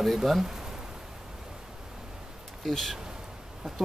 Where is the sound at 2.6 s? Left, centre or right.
Centre.